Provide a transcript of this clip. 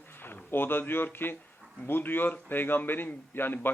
O da diyor ki bu diyor peygamberin yani.